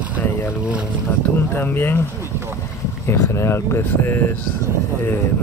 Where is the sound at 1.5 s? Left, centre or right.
Left.